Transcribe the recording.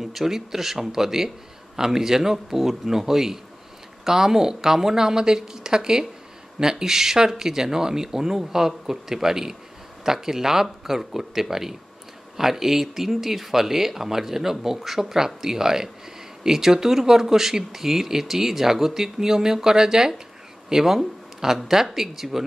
চরিত্র সম্পদে আমি যেন পূর্ণ হই। কামনা আমাদের কি থাকে না, ঈশ্বরকে যেন আমি অনুভব করতে পারি, তাকে লাভ করতে পারি, আর এই তিনটির ফলে আমার যেন মোক্ষ প্রাপ্তি হয়। এই চতুর্বর্গ সিদ্ধির এটি জাগতিক নিয়মেও করা যায় এবং আধ্যাত্মিক জীবনে।